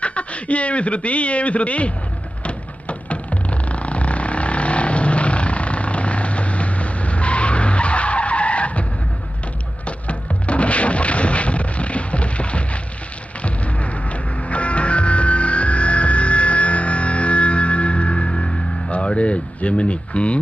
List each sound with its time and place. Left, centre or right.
0.0 s speech: left
2.4 s music: left
18.9 s a sound: left